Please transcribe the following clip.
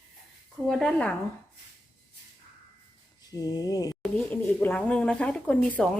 ครัวด้านหลัง โอเคนี้มีอีกหลังหนึ่งนะคะ ทุกคนมีสอง